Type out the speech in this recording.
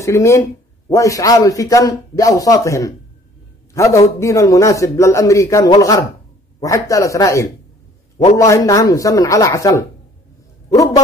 المسلمين وإشعال الفتن بأوساطهم. هذا هو الدين المناسب للأمريكان والغرب وحتى لإسرائيل. والله إنها من سمن على عسل. ربما.